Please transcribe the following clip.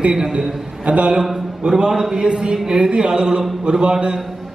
കിട്ടിയിട്ടുണ്ട്. എന്തായാലും ഒരുപാട് PSC എഴുതിയ ആളുകളും ഒരുപാട്.